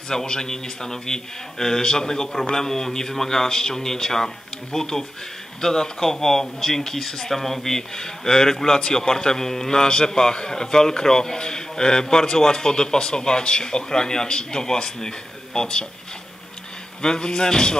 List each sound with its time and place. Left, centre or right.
0.1 s a man's voice: centre
17.0 s a man's voice: left